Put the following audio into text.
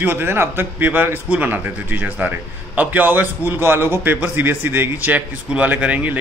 होते थे ना, अब तक पेपर स्कूल बनाते थे टीचर सारे। अब क्या होगा, स्कूल वालों को पेपर सीबीएसई देगी, चेक स्कूल वाले करेंगे।